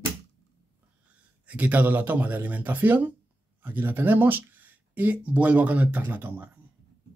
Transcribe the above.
He quitado la toma de alimentación, aquí la tenemos, y vuelvo a conectar la toma.